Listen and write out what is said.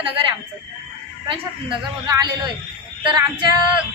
नगर आहे आमचं, प्रशांत नगरमधून आलेलो आहे. तर आमच्या.